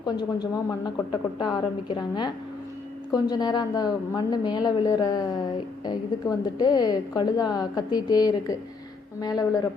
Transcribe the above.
கொஞ்சம் கொஞ்சமாக மண்ணை கொட்ட கொட்ட ஆரம்பிக்கிறாங்க. கொஞ்ச நேரம் அந்த மண் மேலே விழுற இதுக்கு வந்துட்டு கழுதை கத்திகிட்டே இருக்குது. மேலே விழுற.